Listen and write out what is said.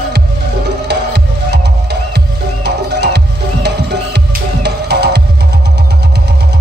(no speech)